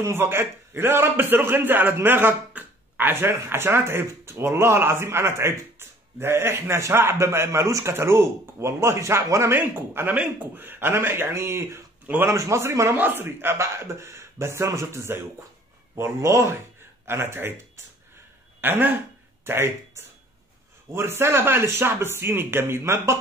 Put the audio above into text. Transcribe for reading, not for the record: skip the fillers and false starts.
مفاجآت. لا يا رب الصاروخ ينزل على دماغك، عشان أنا تعبت والله العظيم أنا تعبت. ده إحنا شعب مالوش كتالوج والله، شعب، وأنا منكو، أنا منكو، أنا يعني هو أنا مش مصري؟ ما أنا مصري، بس أنا ما شفت زيكم والله. أنا تعبت، أنا تعبت. ورسالة بقى للشعب الصيني الجميل، ما.